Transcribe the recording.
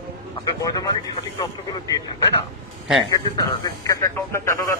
আপনি বৈধ মালিক সঠিক তথ্যগুলো দিয়েছেন, তাই না? হ্যাঁ। সেক্ষেত্রে স্যার, আপনি বিকাশ অ্যাকাউন্টটা চালু।